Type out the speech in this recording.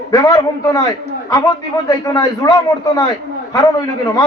বেমার কমতো নাই, আপদ বিপদ যাইতো নাই, জোড়া মরতো নাই। কারণ হইল কি নমাজ।